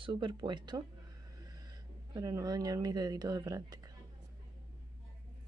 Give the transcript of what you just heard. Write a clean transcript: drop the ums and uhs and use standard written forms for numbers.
Superpuesto para no dañar mis deditos de práctica.